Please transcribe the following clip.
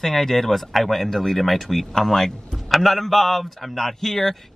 Thing I did was I went and deleted my tweet. I'm like, I'm not involved, I'm not here.